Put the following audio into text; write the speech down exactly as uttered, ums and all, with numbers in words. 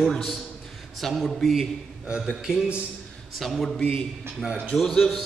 Roles. Some would be uh, the kings, some would be uh, Joseph's.